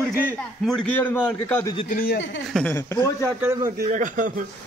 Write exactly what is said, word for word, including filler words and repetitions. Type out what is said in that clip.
मुर्गी मुर्गी अरमान के कद जितनी है, वो चेक करे मंकी का काम।